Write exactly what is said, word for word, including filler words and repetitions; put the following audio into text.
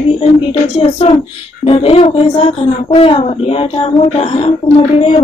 B M B ta ce, "Son, daga yau kai zaka na koya wa ɗiyata mota, a nan kuma direba."